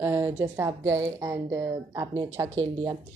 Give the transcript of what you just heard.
Just आप गए and आपने अच्छा खेल लिया।